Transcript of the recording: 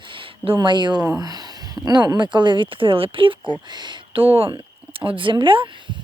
Думаю, ну, ми коли відкрили плівку, то от земля.